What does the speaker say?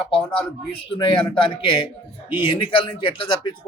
పవనాలు గీస్తున్నాయి అనటానికే ఈ ఎన్నికల నుంచి ఎట్లా తప్పించుకో.